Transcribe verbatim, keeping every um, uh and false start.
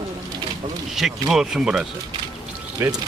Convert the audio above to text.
Çiçek gibi olsun burası. Ve